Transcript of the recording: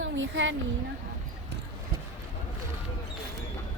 มีแค่นี้นะคะ